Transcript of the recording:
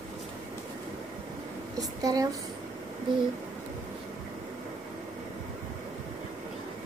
इस तरफ भी।